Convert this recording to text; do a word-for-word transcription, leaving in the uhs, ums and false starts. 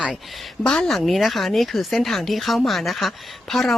บ้านหลังนี้นะคะ นี่คือเส้นทางที่เข้ามานะคะพอเรา